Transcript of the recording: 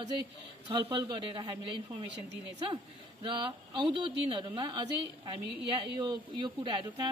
अझै छलफल गरेर हामीलाई इन्फर्मेसन दिनेछ र आउँदो दिनहरूमा अझै हामी यो कुराहरू कहाँ।